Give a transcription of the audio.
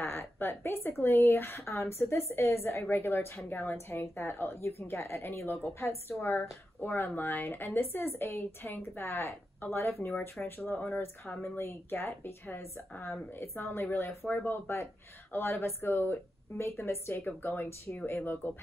But basically, so this is a regular 10-gallon tank that you can get at any local pet store or online. And this is a tank that a lot of newer tarantula owners commonly get because it's not only really affordable, but a lot of us go make the mistake of going to a local